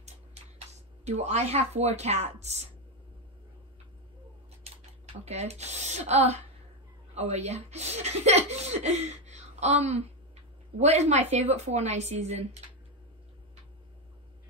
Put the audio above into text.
Do I have 4 cats? Okay. Oh wait, yeah. What is my favorite Fortnite season?